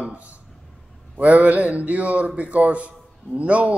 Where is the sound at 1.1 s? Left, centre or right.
Right.